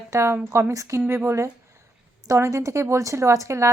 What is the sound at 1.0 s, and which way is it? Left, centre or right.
Speech, right.